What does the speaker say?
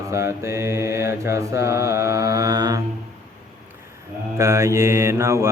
Tejasā. Kāyena